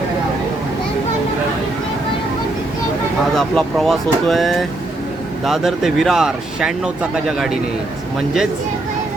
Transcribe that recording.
आज आपला प्रवास होतोय दादर ते विरार 96 चाकाच्या गाडीने, म्हणजेच.